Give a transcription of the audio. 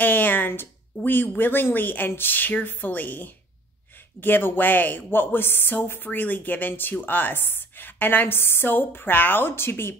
And we willingly and cheerfully give away what was so freely given to us. And I'm so proud to be